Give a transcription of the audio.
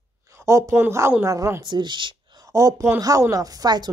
Upon how una rant reach, upon how una fight.